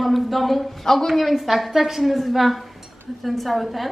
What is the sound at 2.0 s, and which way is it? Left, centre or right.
A woman's voice, centre.